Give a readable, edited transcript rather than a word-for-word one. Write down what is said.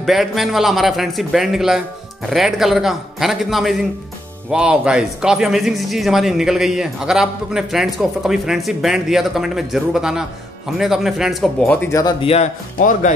Batman वाला हमारा friendship band निकला है रेड कलर का, है ना कितना अमेजिंग। वाह गाइस, काफी अमेजिंग सी चीज हमारी निकल गई है। अगर आप अपने फ्रेंड्स को कभी फ्रेंडशिप बैंड दिया तो कमेंट में जरूर बताना, हमने तो अपने फ्रेंड्स को बहुत ही ज्यादा दिया है। और गाइस।